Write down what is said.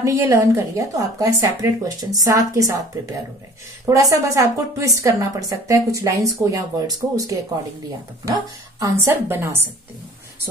आपने ये लर्न कर लिया तो आपका सेपरेट क्वेश्चन साथ के साथ प्रिपेयर हो रहा है। थोड़ा सा बस आपको ट्विस्ट करना पड़ सकता है कुछ लाइंस को या वर्ड्स को, उसके अकॉर्डिंगली आप अपना आंसर बना सकते हो।